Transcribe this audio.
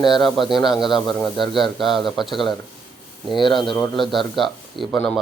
நேராக பார்த்தீங்கன்னா அங்கே தான் பாருங்கள் தர்கா இருக்கா, அந்த பச்சை கலர் நேராக அந்த ரோட்டில் தர்கா. இப்போ நம்ம.